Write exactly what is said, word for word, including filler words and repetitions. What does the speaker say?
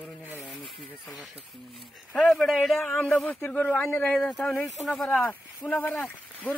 গরু নিয়ে বলে আমি কি ফেসাল পারতেছি না। হ্যাঁ বেটা, এটা আমরা বস্তির গরু, আইনে রেখে যাচ্ছি নেই কোনা পাড়া কোনা পাড়া গরু।